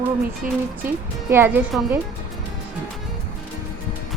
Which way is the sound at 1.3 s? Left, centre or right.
Centre.